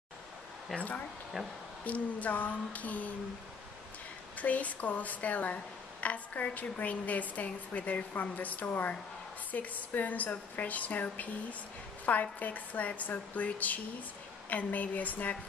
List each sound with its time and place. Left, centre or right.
0.7 s a woman's voice: left
4.4 s a woman's voice: left